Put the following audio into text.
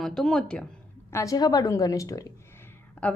હતું મોતિયો. આ છે હબા ડુંગરની સ્ટોરી. હવે.